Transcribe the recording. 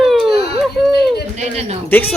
দেখছো?